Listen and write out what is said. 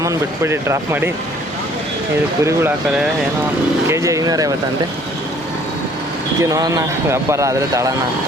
ಸಾಮಾನು ಬಿಟ್ಬಿಡಿ, ಡ್ರಾಪ್ ಮಾಡಿ. ಇದು ಕುರಿಗಳು ಹಾಕಾರೆ ಏನೋ ಕೆಜಿ 550 ಅಂತೆ. ಅದಕ್ಕೆ ನೋಡೋಣ, ವ್ಯಾಪಾರ ಆದರೆ ತಾಳೋಣ ಅಂತ.